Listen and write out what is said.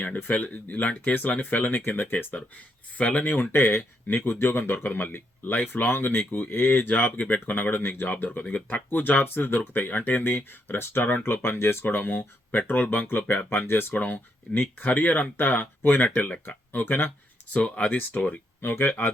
అండి. ఇలాంటి కేసులన్నీ ఫెలనీ కిందకేస్తారు. ఫెలనీ ఉంటే నీకు ఉద్యోగం దొరకదు మళ్ళీ. లైఫ్ లాంగ్ నీకు ఏ జాబ్కి పెట్టుకున్నా కూడా నీకు జాబ్ దొరకదు. ఇంకా తక్కువ జాబ్స్ దొరుకుతాయి. అంటే ఏంది, రెస్టారెంట్లో పని చేసుకోవడము, పెట్రోల్ బంక్లో పని చేసుకోవడం, నీ కెరియర్ అంతా పోయినట్టే లెక్క. ఓకేనా? సో అది స్టోరీ. ఓకే.